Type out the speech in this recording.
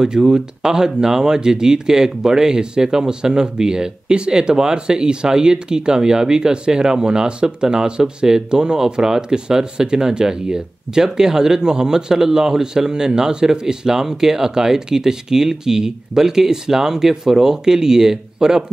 मौजूद अहदनामा जदीद के एक बड़े हिस्से का मुसन्निफ़ भी है। इस एतबार से ईसाइयत की कामयाबी का सेहरा मुनासिब तनासुब से दोनों अफराद के सर सजना चाहिए। जबकि हज़रत मोहम्मद सल्लल्लाहु अलैहि वसल्लम ने न सिर्फ इस्लाम के अकायद की तश्कील की बल्कि इस्लाम के फ़रोग़ के लिए और अपने।